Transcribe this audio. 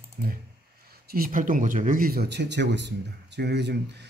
네. 28도인 거죠. 여기서 재고 있습니다. 지금 여기 지금.